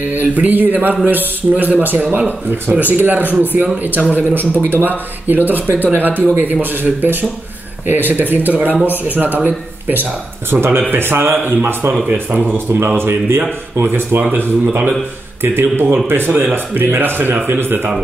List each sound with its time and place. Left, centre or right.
0.1 s a man's voice: right
10.5 s a man's voice: right
12.1 s speech: right
12.4 s speech: right
14.3 s a man's voice: right